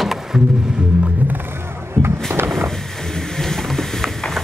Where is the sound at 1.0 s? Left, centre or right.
Right.